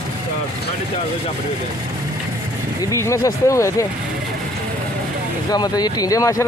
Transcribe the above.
450 छाप रहे होते हैं। ये बीच में सस्ते हुए थे, इसका मतलब ये टींडे माशाल्लाह।